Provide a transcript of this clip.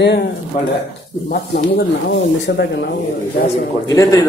ಮತ್ತು ನಮ್ಗೆ ನಾವು ನಿಷೇಧಾಗ ನಾವು.